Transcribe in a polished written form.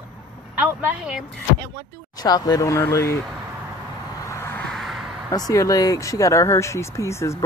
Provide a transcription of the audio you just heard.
Out my hand and went through chocolate on her leg. I see her leg. She got her Hershey's Pieces.